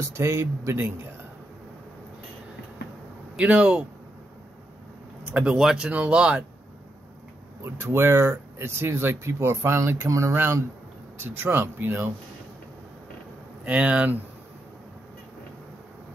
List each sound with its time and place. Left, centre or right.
0.0 s speech: right
3.3 s speech: right
5.4 s speech: centre
5.9 s speech: right
7.6 s speech: right
10.3 s speech: right
13.7 s speech: right